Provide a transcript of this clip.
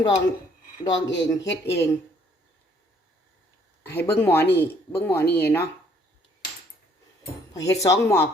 ดองเองเฮ็ดเอง ให้เบิ่งหมอนี่เบิ่งหมอนี่เนาะ พอเฮ็ดสองหม้อ